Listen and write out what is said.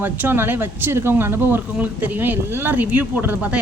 வச்சோம்னாலே வச்சு இருக்கவங்க அனுபவம் இருக்கவங்களுக்கு தெரியும். எல்லாம் ரிவ்யூ போடுறத பார்த்தா.